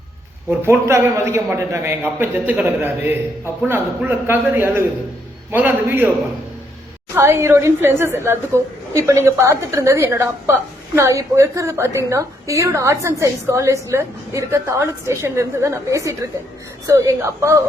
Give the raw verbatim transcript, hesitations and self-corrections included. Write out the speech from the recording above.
ஒரு பொருட்டாவே மதிக்க மாட்டேன்றாங்க. எங்க அப்பா செத்து கிடக்குறாரு அப்படின்னு அந்த புள்ள கதறி அழுகுது. முதல்ல அந்த வீடியோவை பாருங்க. ஹாய் ஈரோடு இன்ஃபுளுசர்ஸ் எல்லாத்துக்கும். இப்போ நீங்க பார்த்துட்டு இருந்தது என்னோட அப்பா. நான் இப்போ இருக்கிறது பாத்தீங்கன்னா ஈரோடு arts and science காலேஜ்ல இருக்க தாலுக் ஸ்டேஷன்ல இருந்து தான் நான் பேசிட்டு இருக்கேன். சோ எங்க அப்பா.